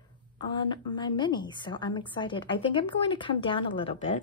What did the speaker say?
on my mini, so I'm excited. I think I'm going to come down a little bit.